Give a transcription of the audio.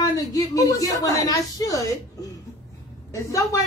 To get me to get one, and I should. Don't worry.